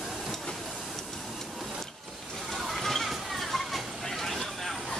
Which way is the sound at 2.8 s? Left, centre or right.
Centre.